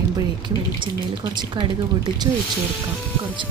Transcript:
കഴിയുമ്പോഴേക്കും വെളിച്ചെണ്ണയിൽ കുറച്ച് കടുക് പൊട്ടിച്ച് ഒഴിച്ചു കൊടുക്കാം. കുറച്ച്.